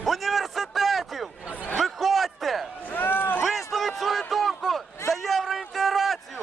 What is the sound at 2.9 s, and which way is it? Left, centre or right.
Boat, left.